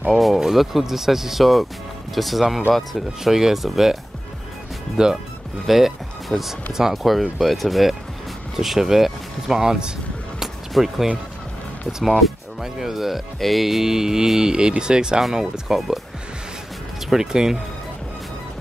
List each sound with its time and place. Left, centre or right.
0.2 s speech: centre
4.9 s speech: centre
5.7 s speech: centre
8.5 s speech: centre
10.7 s speech: centre
12.0 s music: centre
13.4 s speech: centre
17.1 s speech: centre